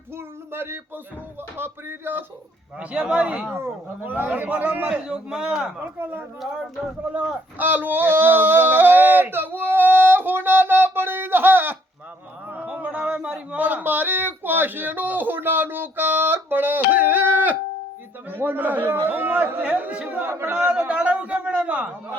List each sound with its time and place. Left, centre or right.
0.2 s a sound: right
1.5 s speech: right
2.7 s speech: centre
3.5 s speech: right
4.1 s a man's voice: right
5.0 s speech: centre
6.0 s speech: right
7.1 s a man's voice: right
7.7 s a sound: right
12.5 s a sound: right
18.3 s a man's voice: right